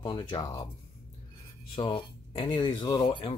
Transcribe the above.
On the job. So any of these little